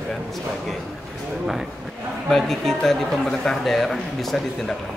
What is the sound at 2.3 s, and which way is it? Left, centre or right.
A man's voice, centre.